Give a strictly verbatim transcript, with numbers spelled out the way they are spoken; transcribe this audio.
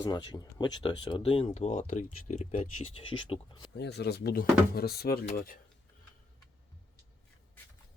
Значення. Бачите, ось один, два, три, чотири, п'ять, шість. шість штук. А я зараз буду розсверлювати.